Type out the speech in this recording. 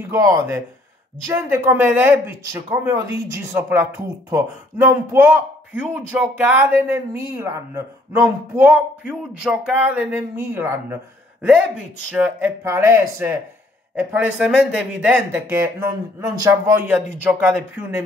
Rigore. Gente come Rebic, come Origi soprattutto, non può più giocare nel Milan. Non può più giocare nel Milan. Rebic è palese, è palesemente evidente che non c'ha voglia di giocare più nel